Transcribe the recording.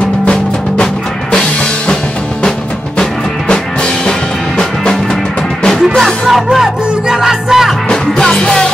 Kita semua punya rasa, kita.